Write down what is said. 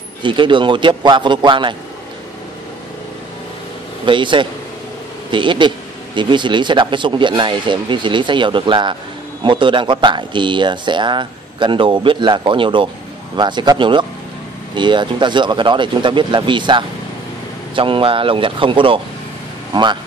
Thì cái đường hồi tiếp qua photo quang này về IC thì ít đi, thì vi xử lý sẽ đọc cái xung điện này, sẽ vi xử lý sẽ hiểu được là motor đang có tải thì sẽ cân đồ, biết là có nhiều đồ và sẽ cấp nhiều nước. Thì chúng ta dựa vào cái đó để chúng ta biết là vì sao trong lồng giặt không có đồ mà.